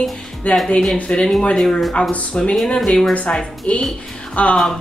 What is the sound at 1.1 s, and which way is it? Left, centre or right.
Speech, centre.